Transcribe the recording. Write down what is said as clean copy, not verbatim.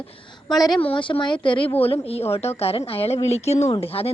വളരെ മോശമായ തെറി പോലും ഈ ഓട്ടോക്കാരൻ അയാളെ വിളിക്കുന്നുമുണ്ട്.